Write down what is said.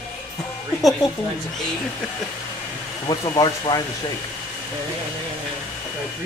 390 times 8. And what's the large fry and the shake? Hang on, hang on, hang on. All right,